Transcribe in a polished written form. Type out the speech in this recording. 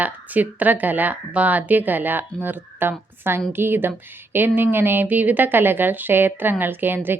ചിത്രകല, വാദ്യകല, നൃത്തം, സംഗീതം എന്നിങ്ങനെ വിവിധ കലകൾ ക്ഷേത്രങ്ങൾ കേന്ദ്രീകരിച്ചു.